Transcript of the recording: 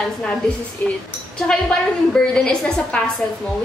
Na this is it. Tsaka yung parang yung burden is nasa past self mo.